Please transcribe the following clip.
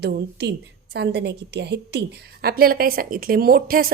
2, 3. चांदण्या किती आहेत? 3. आपल्याला काय सांगितले? मोठ्या.